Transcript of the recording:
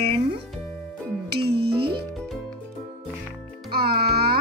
N D R.